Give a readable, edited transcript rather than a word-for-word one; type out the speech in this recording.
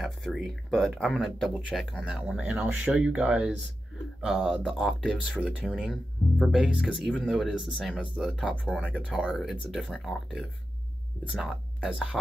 Have 3, but I'm gonna double check on that one, and I'll show you guys the octaves for the tuning for bass, because even though it is the same as the top 4 on a guitar, it's a different octave. It's not as high.